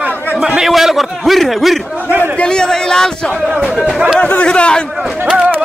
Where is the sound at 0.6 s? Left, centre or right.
Centre.